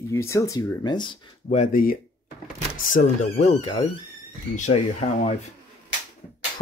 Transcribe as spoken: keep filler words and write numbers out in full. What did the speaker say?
Utility room is, where the cylinder will go. I can show you how I've